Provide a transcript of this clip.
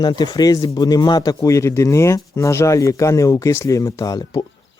Антифризі, бо нема такої рідини, на жаль, яка не окислює метали.